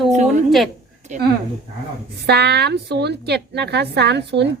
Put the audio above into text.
07 307 นะคะ 30